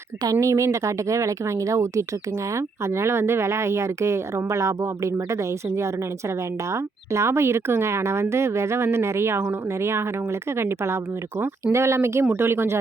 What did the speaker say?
தண்ணியுமே இந்த காட்டுக்கு விலைக்கு வாங்கி தான் ஊற்றிட்டுருக்குங்க. அதனால வந்து விலை ஹையாக இருக்குது, ரொம்ப லாபம் அப்படின்னு மட்டும் தயவு செஞ்சு யாரும் நினச்சிட வேண்டாம். லாபம் இருக்குங்க. ஆனால் வந்து விதை வந்து நிறைய ஆகணும். நிறைய ஆகிறவங்களுக்கு கண்டிப்பாக லாபம் இருக்கும். இந்த வெள்ளாமைக்கு முட்டு வலி கொஞ்சம்.